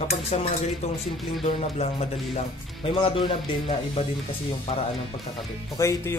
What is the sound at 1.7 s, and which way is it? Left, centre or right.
Speech, left.